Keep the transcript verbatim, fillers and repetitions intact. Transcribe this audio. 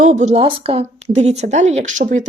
То, будь ласка, дивіться далі, якщо боїтеся.